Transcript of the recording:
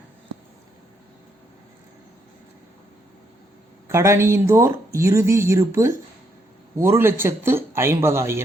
கடனீந்தோர் இறுதி இருப்பு 1,50,000.